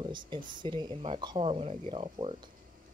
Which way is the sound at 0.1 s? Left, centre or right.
Centre.